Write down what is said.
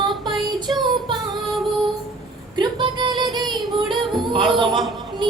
మాపై చూపావు, కృపగల దేవుడవు. పాడదామా?